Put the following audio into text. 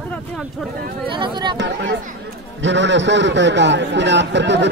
जिन्होंने 100 रुपए का इनाम प्रतिदिन।